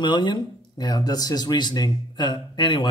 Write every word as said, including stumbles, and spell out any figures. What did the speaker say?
Million? Yeah, that's his reasoning. Uh, anyway.